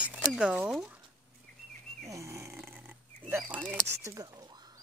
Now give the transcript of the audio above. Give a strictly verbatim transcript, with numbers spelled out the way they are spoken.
To go. And that one needs to go.